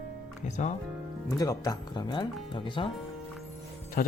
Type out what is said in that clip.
그래서 문제가 없다. 그러면 여기서 저장.